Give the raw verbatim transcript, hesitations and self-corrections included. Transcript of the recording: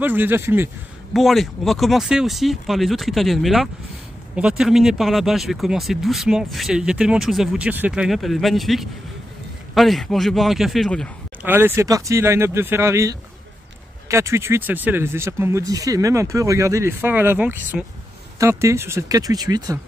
Je vous l'ai déjà filmé. Bon allez, on va commencer aussi par les autres italiennes. Mais là, on va terminer par là-bas. Je vais commencer doucement. Il y a tellement de choses à vous dire sur cette line-up, elle est magnifique. Allez, bon, je vais boire un café, je reviens. Allez, c'est parti, line-up de Ferrari quatre cent quatre-vingt-huit. Celle-ci, elle a les échappements modifiés et même un peu, regardez les phares à l'avant qui sont teintés sur cette quatre cent quatre-vingt-huit.